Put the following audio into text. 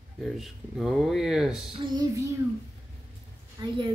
There's, oh yes. I love you. I love.